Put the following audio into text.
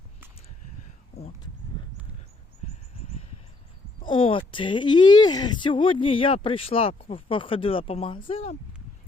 От. От. І сьогодні я прийшла, походила по магазинам.